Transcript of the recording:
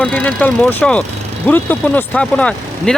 Continental মোড় সহ গুরুত্বপূর্ণ স্থাপনা।